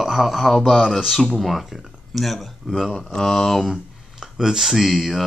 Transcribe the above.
How about a supermarket? Never. No. Let's see.